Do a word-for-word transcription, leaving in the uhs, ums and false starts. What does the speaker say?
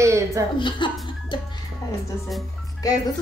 Guys, this.